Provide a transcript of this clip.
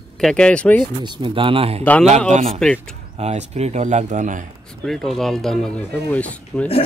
क्या क्या है इसमें? ये इसमें दाना है, दाना और स्प्रिट। हाँ, स्प्रिट और लाख दाना है। स्प्रिट और लाल दाना जो है वो इसमें।